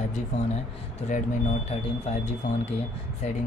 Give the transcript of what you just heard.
5G phone है। तो Redmi Note 13 5G phone की सेटिंग।